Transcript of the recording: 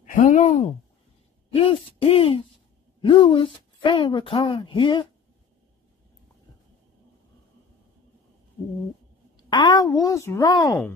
Hello, this is Louis Farrakhan here. I was wrong.